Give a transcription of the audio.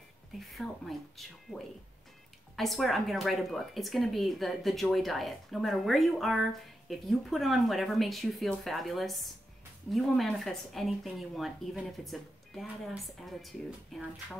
They felt my joy. I swear I'm gonna write a book. It's gonna be the joy diet. No matter where you are, if you put on whatever makes you feel fabulous, you will manifest anything you want, even if it's a badass attitude. And I'm telling